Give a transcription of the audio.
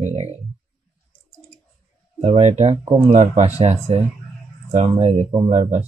মিলে গেল। তারপর এটা কমলার পাশে আছে, তো আমরা এই যে কমলার পাশে।